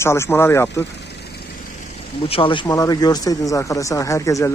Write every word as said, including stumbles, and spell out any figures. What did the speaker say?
Çalışmalar yaptık. Bu çalışmaları görseydiniz arkadaşlar, herkes